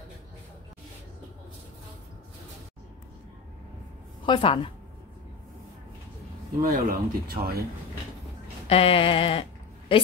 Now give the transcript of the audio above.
開飯啊！點解有兩碟菜嘅？你。